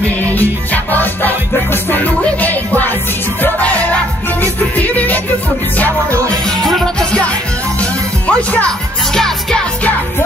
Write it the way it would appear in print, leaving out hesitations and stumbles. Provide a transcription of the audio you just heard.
Per questo lui nei guai si troverà, indistruttibili e più forti siamo noi. Sulle braccia ska! Poi ska! Ska, ska, ska!